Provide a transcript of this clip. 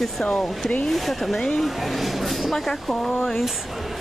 São 30 também. Macacões.